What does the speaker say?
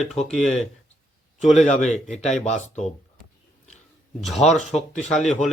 ঠকিয়ে চলে যাবে, এটাই বাস্তব। ঝড় শক্তিশালী হলে।